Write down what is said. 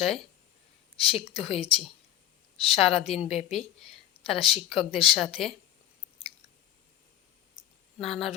সিক্ত হয়েছি। সারাদিন ব্যাপী তারা শিক্ষকদের সাথে নানা।